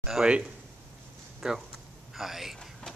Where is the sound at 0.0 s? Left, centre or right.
Centre.